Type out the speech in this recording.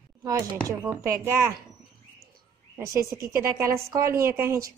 Ó, gente, eu vou pegar. Achei isso aqui que é daquelas colinhas que a gente